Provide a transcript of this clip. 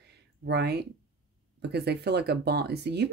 right? Because they feel like a bomb. So you